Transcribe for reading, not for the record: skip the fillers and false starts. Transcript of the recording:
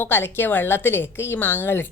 കലക്കിയ വെള്ളത്തിലേക്ക് ഈ മാങ്ങകൾ.